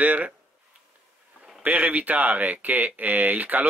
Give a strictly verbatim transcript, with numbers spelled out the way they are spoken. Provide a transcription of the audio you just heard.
Per evitare che eh, il calore